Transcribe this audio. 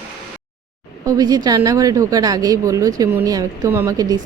অভিজিৎ রান্নাঘরে ঢোকার আগেই বললো যে মনি একদম আমাকে।